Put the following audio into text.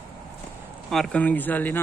Arkanın güzelliğini.